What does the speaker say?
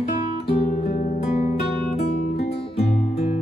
(no speech)